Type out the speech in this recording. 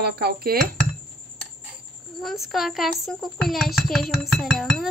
Colocar o quê? Vamos colocar 5 colheres de queijo mussarela. Não.